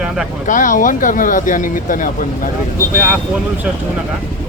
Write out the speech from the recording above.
दाखवण्यात. काय आव्हान करणार आहात या निमित्ताने आपण नागरिक? कृपया अफवांवर विश्वास ठेवू नका.